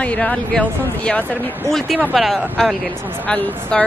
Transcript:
Ir al Gelson's y ya va a ser mi última parada al Gelson's, al Starbucks.